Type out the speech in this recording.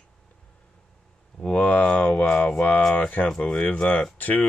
Wow, wow, wow. I can't believe that. Two